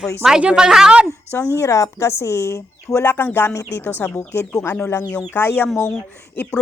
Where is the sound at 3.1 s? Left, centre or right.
Left.